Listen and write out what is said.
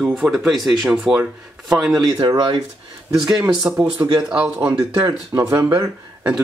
2 for the PlayStation 4. Finally it arrived. This game is supposed to get out on the 3rd November, and